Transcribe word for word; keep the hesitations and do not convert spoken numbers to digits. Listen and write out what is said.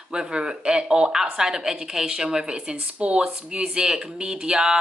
whether or outside of education, whether it's in sports, music, media.